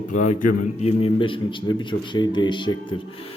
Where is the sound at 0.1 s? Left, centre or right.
Left.